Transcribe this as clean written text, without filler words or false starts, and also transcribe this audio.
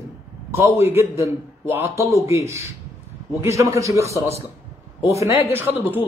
قوي جدا وعطل له الجيش، والجيش ده ما كانش بيخسر أصلا. هو في النهاية الجيش خد البطولة.